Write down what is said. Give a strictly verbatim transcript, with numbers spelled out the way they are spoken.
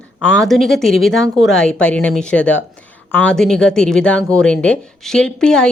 ആധുനിക തിരുവിതാംകൂറായി പരിണമിച്ചത്. ആധുനിക തിരുവിതാംകൂറിന്റെ ശില്പിയായി.